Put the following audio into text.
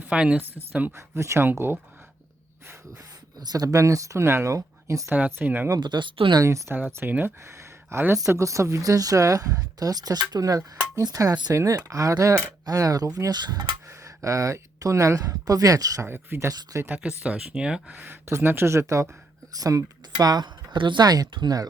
Fajny system wyciągu zrobiony z tunelu instalacyjnego, bo to jest tunel instalacyjny, ale z tego, co widzę, że to jest też tunel instalacyjny, ale również tunel powietrza. Jak widać tutaj takie coś, nie? To znaczy, że to są dwa rodzaje tunelu.